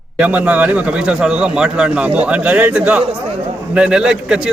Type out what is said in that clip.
ఏమన్నా కానీ మా కమిషనర్ సార్ కూడా మాట్లాడినాము. అండ్ డైరెక్ట్గా నెలకి ఖచ్చితంగా.